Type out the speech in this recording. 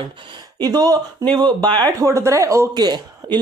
ಇದು ನೀವು ಬ್ಯಾಟ್ ಹೊಡೆದ್ರೆ ಓಕೆ.